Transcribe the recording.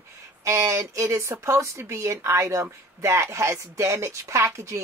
And it is supposed to be an item that has damaged packaging.